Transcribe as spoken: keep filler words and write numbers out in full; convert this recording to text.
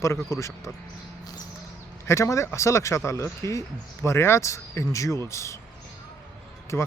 संपर्क करू शकतात. ह्याच्यामध्ये असं लक्षात आलं की बऱ्याच एन जी ओज किंवा.